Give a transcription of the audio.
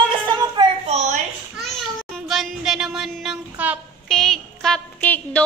Gusto mo purple? Ang ganda naman ng cupcake. Cupcake.